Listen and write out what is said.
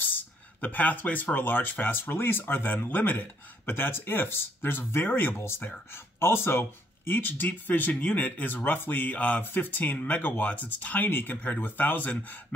The pathways for a large, fast release are then limited. But that's ifs. There's variables there. Also, each deep fission unit is roughly 15 megawatts. It's tiny compared to 1,000